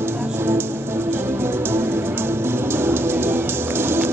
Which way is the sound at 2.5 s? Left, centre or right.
Right.